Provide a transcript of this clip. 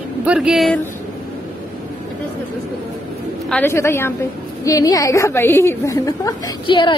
Burger. आजा श्वेता यहाँ पे, ये नहीं आएगा भाई बहनों, चेयर।